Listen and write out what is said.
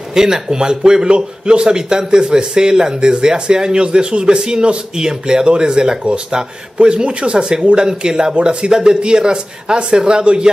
En Akumal Pueblo, los habitantes recelan desde hace años de sus vecinos y empleadores de la costa, pues muchos aseguran que la voracidad de tierras ha cerrado ya